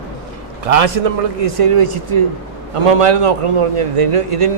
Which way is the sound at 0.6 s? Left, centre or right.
Right.